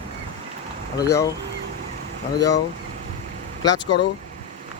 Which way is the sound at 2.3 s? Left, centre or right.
Centre.